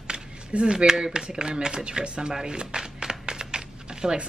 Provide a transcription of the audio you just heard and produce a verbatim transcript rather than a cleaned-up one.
This is a very particular message for somebody. I feel like